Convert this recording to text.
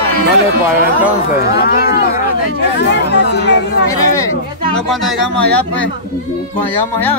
No le cuadra entonces. Mire, no cuando llegamos allá, pues. Cuando llegamos allá.